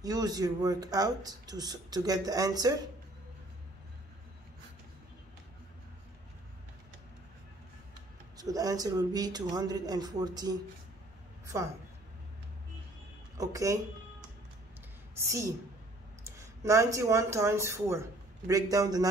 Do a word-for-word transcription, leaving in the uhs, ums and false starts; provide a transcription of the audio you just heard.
Use your workout to, to get the answer. So the answer will be two hundred forty-five. Okay. C, ninety-one times four. Break down the